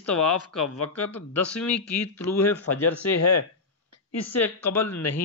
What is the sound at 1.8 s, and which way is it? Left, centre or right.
Speech, left.